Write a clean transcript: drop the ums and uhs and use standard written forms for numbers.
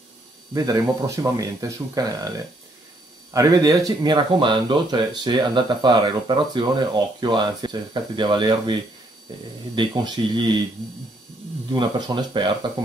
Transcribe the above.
Vedremo prossimamente sul canale. Arrivederci, mi raccomando, cioè, se andate a fare l'operazione, occhio, anzi cercate di avvalervi dei consigli di una persona esperta.